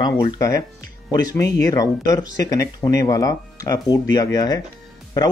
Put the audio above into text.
Volt का है और इसमें ये राउटर से कनेक्ट होने वाला पोर्ट दिया गया है।